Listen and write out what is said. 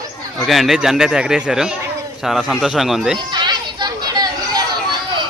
Okay అండి, జెండా అయితే ఎగరేశారు, చాలా సంతోషంగా ఉంది.